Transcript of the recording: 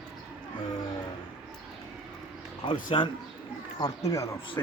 Abi sen farklı bir adamsın.